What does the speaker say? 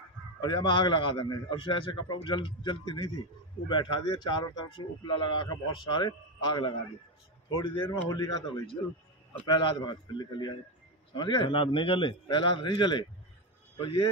और यहाँ आग लगा देंगे। और उसे ऐसे कपड़ा जलती नहीं थी, वो बैठा दिया, चारों तरफ से उपला लगा कर बहुत सारे आग लगा दी। थोड़ी देर में होलिका तो गई जल और प्रहलाद भगत फिर निकल आए। समझ गए? प्रहलाद नहीं जले, प्रहलाद नहीं जले। तो ये।